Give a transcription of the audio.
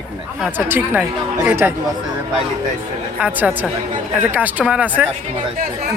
আচ্ছা, ঠিক নাই, এটাই। আচ্ছা আচ্ছা আচ্ছা, কাস্টমার আছে।